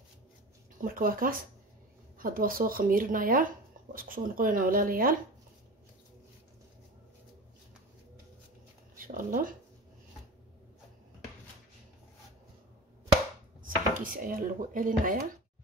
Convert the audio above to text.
Marka waa kaas, hadda waa soo khamiirinayaa, waa isku soo noqonaynaa walaalayaal, insha Allah. Saxankiisa ayaa lagu celinayaa.